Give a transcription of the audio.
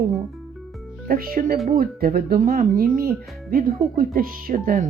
Так що не будьте ви до мам німі, відгукуйте щоденно.